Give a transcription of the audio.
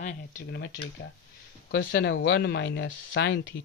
हैं ट्रिग्नोमेट्री का। क्वेश्चन है 1 minus sine theta.